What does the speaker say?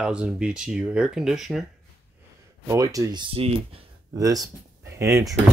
BTU air conditioner. I'll wait till you see this pantry.